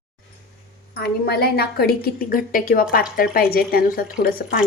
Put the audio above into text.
आणि मला आहे ना कढी किती घट्ट किंवा पातळ पाहिजे त्यानुसार थोडंसं पाणी.